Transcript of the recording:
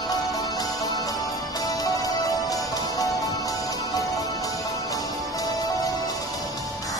(no speech)